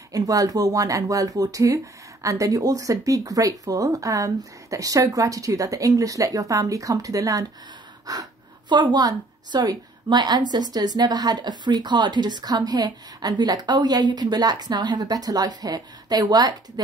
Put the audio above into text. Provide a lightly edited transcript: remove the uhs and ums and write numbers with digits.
in World War I and World War II. And then you also said, be grateful, that show gratitude that the English let your family come to the land. For one, sorry, my ancestors never had a free card to just come here and be like, oh yeah, you can relax now and have a better life here. They worked.